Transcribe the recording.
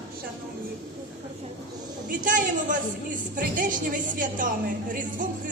Шановні, вітаємо вас із прийдешніми святами, Різдвом.